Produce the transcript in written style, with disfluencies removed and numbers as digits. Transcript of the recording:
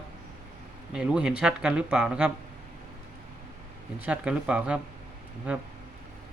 ไม่รู้เห็นชัดกันหรือเปล่านะครับ เห็นชัดกันหรือเปล่าครับนะครับ